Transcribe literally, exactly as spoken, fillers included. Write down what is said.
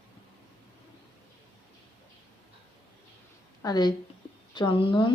আর এই চন্দন।